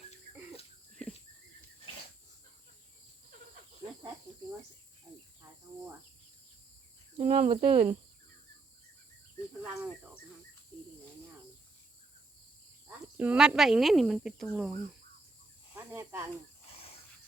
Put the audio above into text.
นั่นแท้จริงๆ ว่าไอ้ขายข้าวงัว ยังนอนบ่ตื่น ตีข้างล่างอะไรตกนะ ตีตรงไหนเนี่ย มัดไว้อีกแน่นี่ มันเป็นตรงหลวง มัดแนวกลางน่ะ